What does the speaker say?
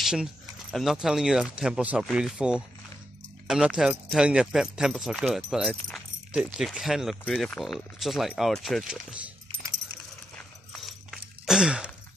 I'm not telling you that temples are beautiful. I'm not telling you that temples are good, but they can look beautiful, just like our churches.